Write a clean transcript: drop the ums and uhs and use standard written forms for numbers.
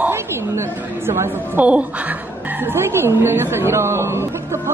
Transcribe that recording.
색이 있는, 진짜 맛있었지? 어. 색이 있는 약간 이런 팩트.